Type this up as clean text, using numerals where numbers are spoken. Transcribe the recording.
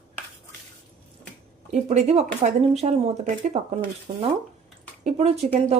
ఇప్పుడు ఇది ఒక 10 నిమిషాలు మూత పెట్టి పక్కన ఉంచుకుందాం. ఇప్పుడు చికెన్తో